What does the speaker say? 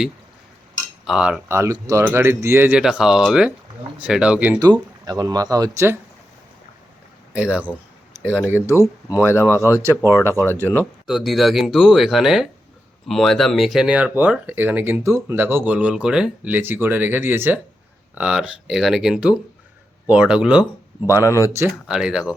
আর আলুর তরকারি দিয়ে যেটা খাওয়া হবে সেটাও কিন্তু এখন মাখা হচ্ছে। এই দেখো, এখানে কিন্তু ময়দা মাখা হচ্ছে পরোটা করার জন্য। তো দিদা কিন্তু এখানে ময়দা মেখে নেওয়ার পর এখানে কিন্তু দেখো গোল গোল করে লেচি করে রেখে দিয়েছে। আর এখানে কিন্তু পরোটাগুলো বানানো হচ্ছে। আর এই দেখো।